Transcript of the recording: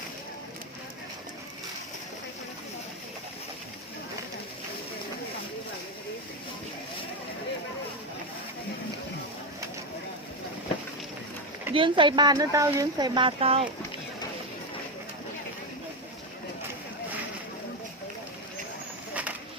ยืนใส่บาตรนะเจ้า ยืนใส่บาตรเจ้า